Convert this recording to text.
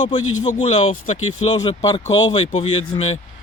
Opowiedzieć w ogóle o takiej florze parkowej, powiedzmy.